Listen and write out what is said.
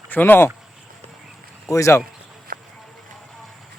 শোনো, কই যাও?